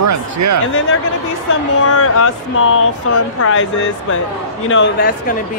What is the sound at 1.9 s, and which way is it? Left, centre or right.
Speech, left.